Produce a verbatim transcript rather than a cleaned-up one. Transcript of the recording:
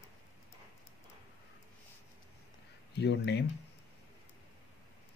Your name.